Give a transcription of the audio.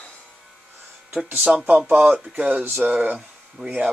Took the sump pump out because we have